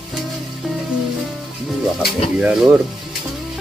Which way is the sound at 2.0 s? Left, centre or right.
Centre.